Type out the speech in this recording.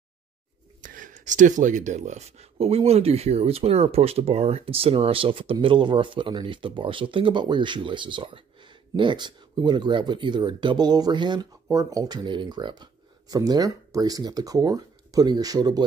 Stiff-legged deadlift. What we want to do here is we want to approach the bar and center ourselves at the middle of our foot underneath the bar. So think about where your shoelaces are. Next, we want to grab with either a double overhand or an alternating grip. From there, bracing at the core, putting your shoulder blade